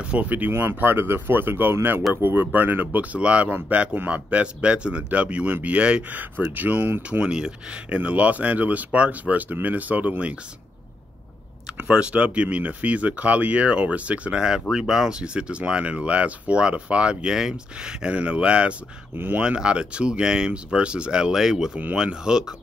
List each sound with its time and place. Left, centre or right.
0.0 s speech: right
0.5 s speech: right
2.4 s speech: right
6.0 s speech: right
7.3 s speech: centre
7.9 s speech: right
11.9 s speech: right
19.1 s speech: right
19.4 s speech: centre